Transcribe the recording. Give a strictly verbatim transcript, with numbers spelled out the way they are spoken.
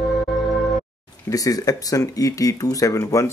This is Epson E T two seven one.